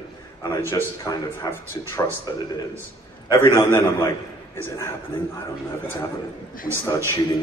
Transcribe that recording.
And I just kind of have to trust that it is. Every now and then I'm like, is it happening? I don't know if it's happening. We start shooting.